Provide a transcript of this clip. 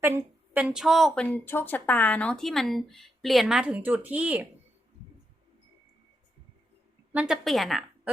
เป็นโชคชะตาเนาะที่มันเปลี่ยนมาถึงจุดที่ มันจะเปลี่ยนอะ